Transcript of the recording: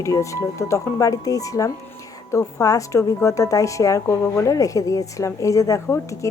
Video ছিল। তো তখন বাড়িতেই ছিলাম, তো ফার্স্ট অভিজ্ঞতা তাই শেয়ার করব বলে রেখে দিয়েছিলাম। এই যে দেখো টিকিট।